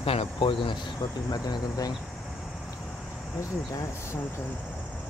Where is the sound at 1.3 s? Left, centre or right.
Left.